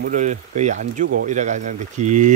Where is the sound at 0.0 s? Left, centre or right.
Right.